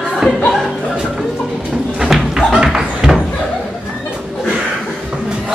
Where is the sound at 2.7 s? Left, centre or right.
Centre.